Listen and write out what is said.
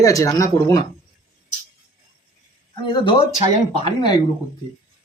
গেছে, রান্না করবো না আমি। এটা ধর ছাই, আমি পারি না এগুলো করতে।